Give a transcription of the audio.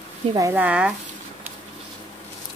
Như vậy là.